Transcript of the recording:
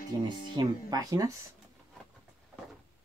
Tiene 100 páginas.